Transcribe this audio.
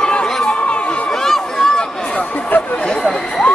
Ya está.